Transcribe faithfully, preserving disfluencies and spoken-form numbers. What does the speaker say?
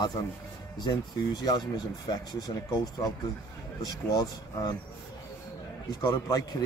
And his enthusiasm is infectious and it goes throughout the, the squad, and he's got a bright career.